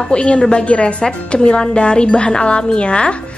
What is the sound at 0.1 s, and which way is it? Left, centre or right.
A woman's voice, left.